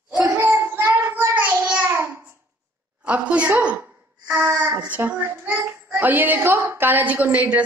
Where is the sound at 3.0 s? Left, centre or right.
Centre.